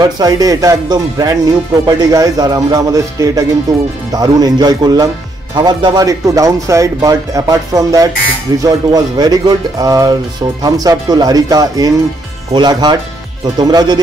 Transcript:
সাইডে এটা একদম brand new property guys, আর আমরা আমাদের স্টেটা কিন্তু দারুণ এনজয় করলাম। খাবার দাবার একটু down side, but apart from that resort was very good. R so thumbs up to Larika in Kolaghat. তো তোমরাও যদি